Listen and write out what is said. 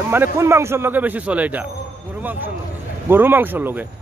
মানে কোন মাংসর লগে বেশি চলে এটা? গরু মাংসর লগে। গরুর মাংসর লগে।